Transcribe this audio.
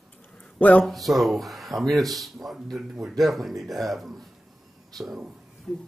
Well, So, I mean, we definitely need to have them. So.